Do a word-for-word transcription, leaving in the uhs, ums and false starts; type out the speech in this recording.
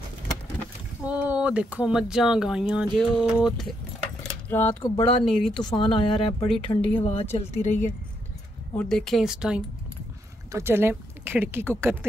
ओ देखो ਮੱਝਾਂ ਗਾਈਆਂ जो थे। रात को बड़ा ਹਨੇਰੀ तूफान आया रहा, बड़ी ठंडी हवा चलती रही है और देखें इस टाइम। तो चलें, खिड़की को करते।